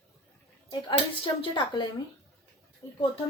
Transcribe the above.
एक 2.5 चमचे टाकलंय मी. ही कोथिंबीर.